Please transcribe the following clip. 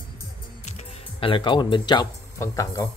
Hay là cấu hình bên trong phân tầng các.